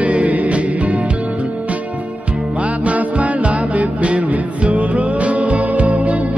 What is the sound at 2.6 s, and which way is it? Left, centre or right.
Music, right.